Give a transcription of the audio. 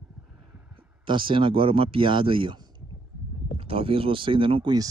Tá sendo agora mapeado aí, ó. Talvez você ainda não conhecia.